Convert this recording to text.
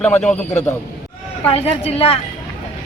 आपल्या माध्यमातून करत आहोत. पालघर जिल्हा.